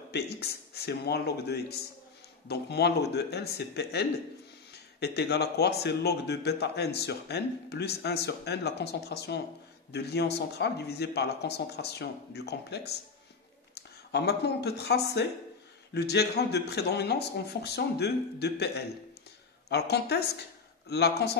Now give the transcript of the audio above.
Px, c'est moins log de x. Donc moins log de L, c'est PL est égal à quoi? C'est log de bêta n sur n plus 1 sur n, la concentration de l'ion central divisé par la concentration du complexe. Alors maintenant, on peut tracer le diagramme de prédominance en fonction de PL. Alors quand est-ce que la concentration